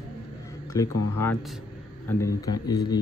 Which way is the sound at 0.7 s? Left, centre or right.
Centre.